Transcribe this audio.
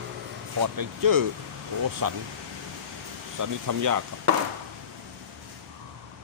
ฟอร์ดเรนเจอร์โอ้สัน สันนี่ทำยากครับ